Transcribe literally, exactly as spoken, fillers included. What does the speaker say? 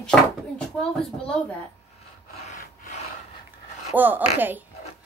And twelve is below that. Well, okay.